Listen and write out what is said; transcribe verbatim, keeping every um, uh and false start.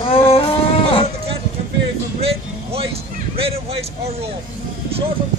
Colour of the cattle can vary from red, white, red and white or roan. Short.